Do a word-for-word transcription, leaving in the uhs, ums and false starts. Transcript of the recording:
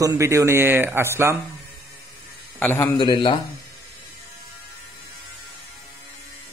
নতুন ভিডিও নিয়ে আসলাম। আলহামদুলিল্লাহ।